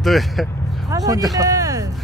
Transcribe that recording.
네. 화선이는.